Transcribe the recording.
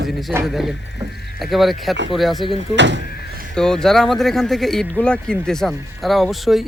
জিনিস। এই যে দেখেন একেবারে খ্যাত পড়ে আছে কিন্তু। তো যারা আমাদের এখান থেকে ইটগুলা কিনতে চান তারা অবশ্যই।